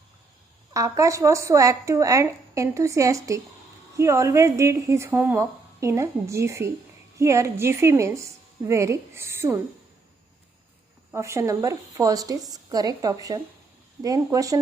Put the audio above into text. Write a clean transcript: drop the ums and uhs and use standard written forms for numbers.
Akash was so active and enthusiastic. He always did his homework in a jiffy. Here jiffy means very soon. Option number first is correct option. Then question.